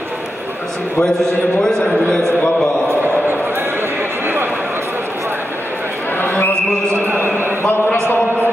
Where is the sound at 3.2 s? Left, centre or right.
Right.